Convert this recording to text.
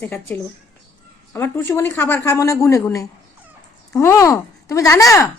দেখাচ্ছিল। আমার টুসিমণি খাবার খায় মনে হয় গুনে গুনে। হুম, তুমি জানো?